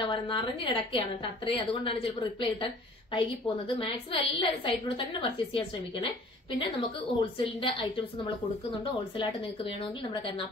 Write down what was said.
നിറഞ്ഞു കിടക്കുകയാണ് കേട്ടോ അത്രയും. അതുകൊണ്ടാണ് ചിലപ്പോൾ റിപ്ലൈ കിട്ടാൻ വൈകി പോകുന്നത്. മാക്സിമം എല്ലാവരും സൈറ്റിലൂടെ തന്നെ പർച്ചേസ് ചെയ്യാൻ ശ്രമിക്കണേ. പിന്നെ നമുക്ക് ഹോൾസെയിലിന്റെ ഐറ്റംസ് നമ്മൾ കൊടുക്കുന്നുണ്ട്. ഹോൾസെയിലായിട്ട് നിങ്ങൾക്ക് വേണമെങ്കിൽ നമ്മുടെ